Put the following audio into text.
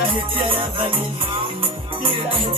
Ndahĩtia rĩathani.